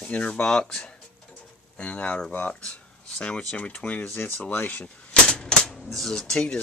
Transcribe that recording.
Inner box and an outer box. Sandwiched in between is insulation. This is a T.